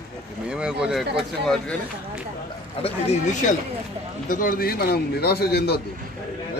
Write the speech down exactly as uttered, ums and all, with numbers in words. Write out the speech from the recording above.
మేమే కొంచెం ఎక్కువ వచ్చాం కాబట్టి, కానీ అంటే ఇది ఇనిషియల్, ఇంతతోటి మనం నిరాశ చెందొద్దు.